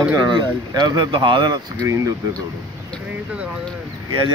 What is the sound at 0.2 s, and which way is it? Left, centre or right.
Speech, right.